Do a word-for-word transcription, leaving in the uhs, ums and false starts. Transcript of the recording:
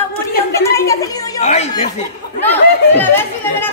Ay, Bessie. No, la Bessie le hubiera